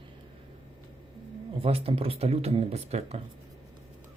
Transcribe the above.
У вас там просто люта небезпека.